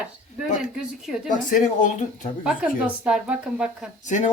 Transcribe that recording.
Böyle Bak, Bak gözüküyor değil mi? senin oldu tabii gözüküyor. Bakın dostlar, bakın bakın. Senin.